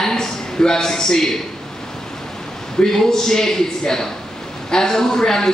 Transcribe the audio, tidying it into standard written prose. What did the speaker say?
And who have succeeded. We've all shared here together. As I look around the